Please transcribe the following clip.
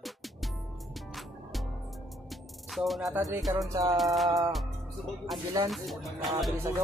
So nata diri karon sa ambulance diri sa.